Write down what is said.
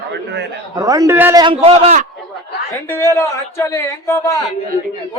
2000 ఎంకోబా. 2000 అచ్చలి ఎంకోబా.